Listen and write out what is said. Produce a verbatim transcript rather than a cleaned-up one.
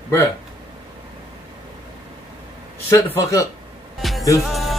Bruh. Shut the fuck up. Dude.